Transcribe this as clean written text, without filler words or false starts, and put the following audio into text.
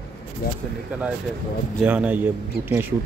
घर से निकल आए थे, तो अब जो है ना ये बूटियाँ शूट।